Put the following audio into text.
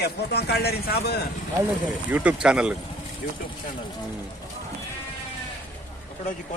Photo काढले साहब. YouTube channel. YouTube channel.